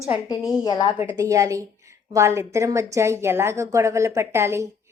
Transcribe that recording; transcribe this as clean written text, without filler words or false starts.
చంటిని ఎలా విడదీయాలి? వాళ్ళిద్దరి మధ్య ఎలాగ గొడవలు పెట్టాలి?